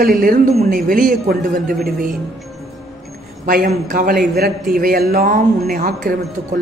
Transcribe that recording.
இருந்து உன்னை வெளியே கொண்டு வந்து விடுவேன். பயம், கவலை, விரக்தி இவையெல்லாம் உன்னை ஆக்கிரமித்துக் கொள்ள.